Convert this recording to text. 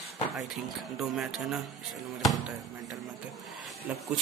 I think. दो math है ना, इसलिए मुझे पता है मेंटल मैथ है, मतलब कुछ।